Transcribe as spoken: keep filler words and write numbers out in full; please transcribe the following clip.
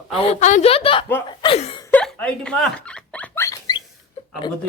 આવો. આ જો તો. આઈડીમાં આ બધું.